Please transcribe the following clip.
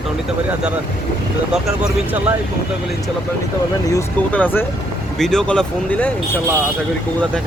নিতে পারি। আর যারা দরকার পড়বে ইনশাল্লাহ এই কবুতরগুলো ইনশাল্লাহ আপনারা নিতে পারবেন। ইউজ কবুতর আছে, ভিডিও কলে ফোন দিলে ইনশাল্লাহ আশা করি কবুতর দেখা।